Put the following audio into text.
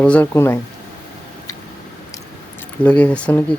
রোজার কোনায় লুকিয়ে গেছে নাকি?